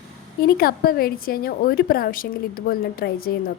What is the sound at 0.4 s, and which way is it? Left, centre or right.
A woman's voice, left.